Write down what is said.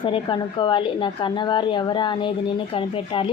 సరే కనుక్కోవాలి. నా కన్నవారు ఎవరా అనేది నేను కనిపెట్టాలి.